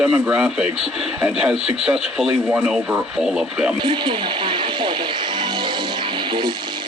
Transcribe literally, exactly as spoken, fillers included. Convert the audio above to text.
Demographics and has successfully won over all of them.